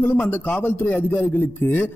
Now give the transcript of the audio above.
அந்த காவல்துறை அதிகாரிகளுக்கு